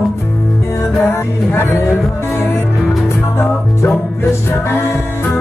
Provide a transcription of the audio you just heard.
Don't be shy.